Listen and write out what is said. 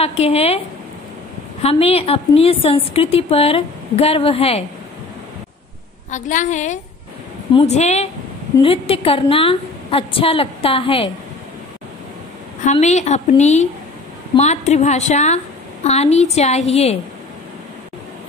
वाक्य है, हमें अपनी संस्कृति पर गर्व है। अगला है, मुझे नृत्य करना अच्छा लगता है। हमें अपनी मातृभाषा आनी चाहिए।